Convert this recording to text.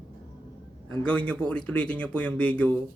Ang gawin nyo po, ulit-ulitin nyo po yung video.